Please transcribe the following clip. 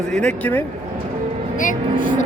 İnek kimin? Ne?